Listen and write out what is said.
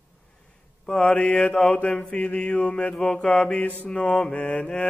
Pariet autem filium et vocabis nomen.